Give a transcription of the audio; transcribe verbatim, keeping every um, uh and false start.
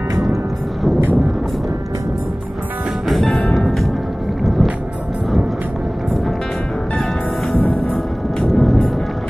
(no speech)